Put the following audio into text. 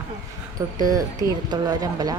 തൊട്ട് തീരത്തുള്ള ഒരു അമ്പലമാണ്.